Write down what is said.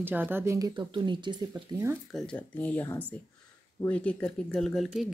ज़्यादा देंगे तब तो नीचे से पत्तियां गल जाती हैं, यहाँ से वो एक एक करके गल गल के।